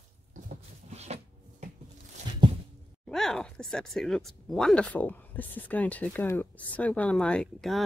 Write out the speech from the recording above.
Wow, this absolutely looks wonderful. This is going to go so well in my garden.